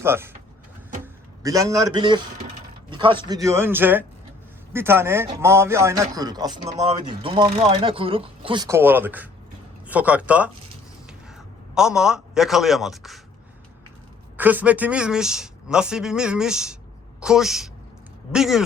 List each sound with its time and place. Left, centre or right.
0.0 s speech: centre
11.7 s speech: centre
14.3 s speech: centre